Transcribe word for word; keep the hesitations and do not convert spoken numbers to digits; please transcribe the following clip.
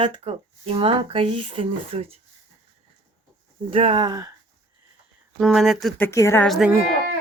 Татко і мамка їсти несуть. Да. У мене тут такі граждані.